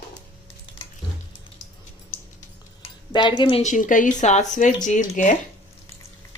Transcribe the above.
ಬ್ಯಾಡಗಿ ಮೆಣಸಿನ್ಕಾಯಿ, ಸಾಸಿವೆ, ಜೀರಿಗೆ.